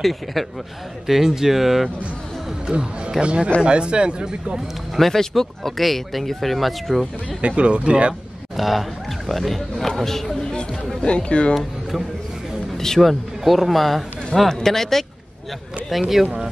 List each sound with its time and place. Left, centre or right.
0.0 s speech: centre
1.0 s speech: centre
2.6 s a man's voice: right
4.9 s speech: centre
7.4 s speech: right
8.5 s speech: centre
10.4 s chatter: left
11.0 s speech: left
12.7 s a man's voice: centre
15.9 s speech: centre